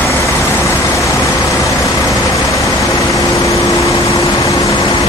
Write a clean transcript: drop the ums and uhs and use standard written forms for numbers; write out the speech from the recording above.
(no speech)